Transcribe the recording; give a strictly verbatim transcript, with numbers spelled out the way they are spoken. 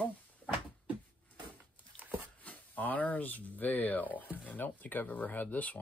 Honor's Veil. I don't think I've ever had this one.